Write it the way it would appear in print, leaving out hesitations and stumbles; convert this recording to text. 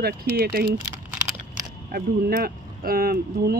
रखी है कहीं, अब ढूंढूँ।